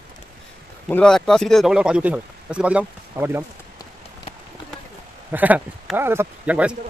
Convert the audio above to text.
বন্ধুরা, একটা সিঁড়িতে ডবল ডবল পা দিয়ে উঠতেই হবে। একটা সিঁড়ি পা দিলাম, আবার দিলাম। হ্যাঁ, সব ইয়াং বয়েজ।